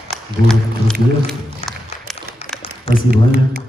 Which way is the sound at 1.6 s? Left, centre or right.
Left.